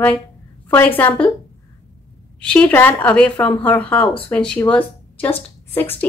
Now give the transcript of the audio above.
Right? For example, she ran away from her house when she was just 16.